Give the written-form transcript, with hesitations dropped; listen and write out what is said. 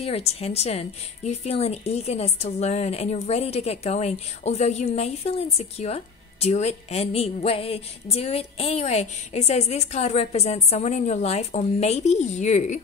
Your attention. You feel an eagerness to learn and you're ready to get going. Although you may feel insecure, do it anyway. Do it anyway. It says this card represents someone in your life, or maybe you.